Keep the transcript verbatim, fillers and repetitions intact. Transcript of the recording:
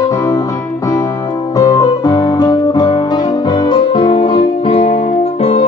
(no speech)